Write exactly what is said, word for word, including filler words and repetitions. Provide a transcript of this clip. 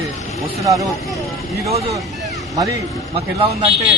వస్తున్నారు. ఈరోజు మరి మాకు ఎలా ఉందంటే.